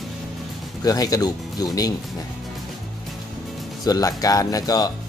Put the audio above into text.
เพื่อให้กระดูกอยู่นิ่งนะ ส่วนหลักการนะก็